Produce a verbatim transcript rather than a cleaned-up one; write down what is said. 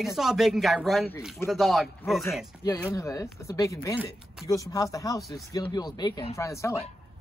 I just saw a bacon guy run with a dog in his hands. Yeah, you don't know who that is? That's a bacon bandit. He goes from house to house just stealing people's bacon and trying to sell it.